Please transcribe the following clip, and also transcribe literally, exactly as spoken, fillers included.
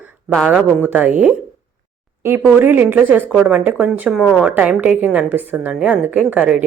బాగా పొంగుతాయి. ఈ పూరీలు ఇంట్లో చేసుకోవడం అంటే కొంచెము టైం టేకింగ్ అనిపిస్తుందండి, అందుకే ఇంకా రెడీ.